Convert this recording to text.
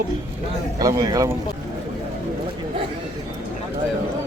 கிளம்புங்க கிளம்புங்க.